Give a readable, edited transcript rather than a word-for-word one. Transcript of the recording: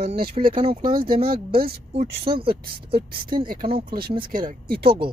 Necha pul эконом qilamiz? Demak, biz 3 so'm 30 tiyin эконом qilishimiz kerak. Итого.